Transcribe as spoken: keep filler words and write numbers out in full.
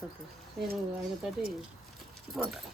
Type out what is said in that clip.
నేను ఆయనతోటి పోతా.